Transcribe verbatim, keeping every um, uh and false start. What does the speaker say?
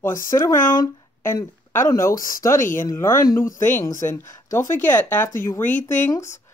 Or sit around and, I don't know, study and learn new things. And don't forget, after you read things,